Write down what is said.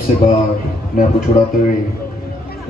से बाहर अपने आप को छुड़ाते हुए।